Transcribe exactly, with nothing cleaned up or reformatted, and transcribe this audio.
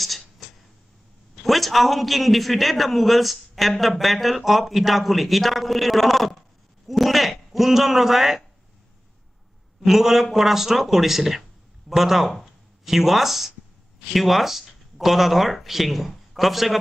Which Ahom king defeated the Mughals at the Battle of Itakhuli? ইটাখুলিৰ ৰণত কোনে, কোনজন ৰজাই মোগলক পৰাস্ত কৰিছিলে? बताओ। He was he was Gadadhar Singha. कब से कब?